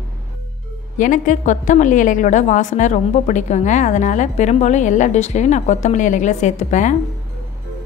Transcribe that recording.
எனக்கு கொத்தமல்லி இலைகளோட வாசனை ரொம்ப பிடிக்குங்க. அதனால் பெரும்பாலும் எல்லா டிஷ்லேயும் நான் கொத்தமல்லி இலைகளை சேர்த்துப்பேன்.